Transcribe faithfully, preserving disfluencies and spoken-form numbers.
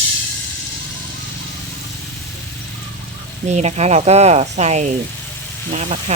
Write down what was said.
นี่นะคะเราก็ใส่ น้ำมะขาม